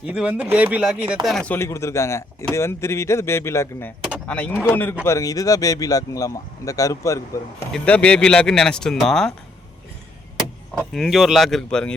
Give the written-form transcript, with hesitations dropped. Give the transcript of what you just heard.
இது வந்து baby lock. இதைத்தான் எனக்கு சொல்லி கொடுத்துருக்காங்க. இது வந்து திருவிட்டு அது பேபி லாக்குன்னு. ஆனால் இங்கே ஒன்று இருக்குது பாருங்க, இதுதான் பேபி லாக்குங்களாமா. இந்த கருப்பாக இருக்குது பாருங்க, இதுதான் பேபி லாக்குன்னு நினச்சிட்டு இருந்தோம். இங்கே ஒரு லாக் இருக்குது பாருங்க.